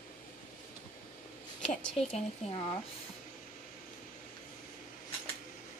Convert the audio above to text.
Can't take anything off.